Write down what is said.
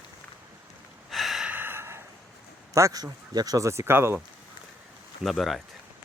Так що, якщо зацікавило, набирайте.